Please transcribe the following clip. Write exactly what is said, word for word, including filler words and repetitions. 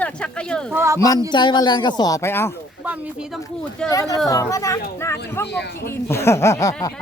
ชักกระเยอะ มั่นใจว่าแลนกระสอบไปเอา บอมอยู่สีชมพูเจอกันเลย มานะหนาที่ห้องบกขีดิน